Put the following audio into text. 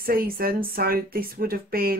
Season, so this would have been